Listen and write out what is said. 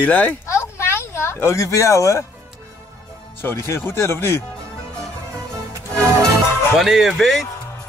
Eli? Ook mijn, ja. Ook die van jou, hè? Zo, die ging goed in, of niet? Wanneer je weet